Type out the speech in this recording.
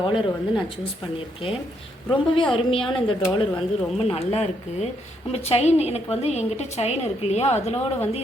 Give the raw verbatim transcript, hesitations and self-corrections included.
டாலரை வந்து நான் சூஸ் பண்ணியிருக்கேன். ரொம்பவே அருமையான இந்த டாலர் வந்து ரொம்ப நல்லா இருக்குது. நம்ம செயின், எனக்கு வந்து என்கிட்ட செயின் இருக்கு இல்லையா, அதிலோட வந்து.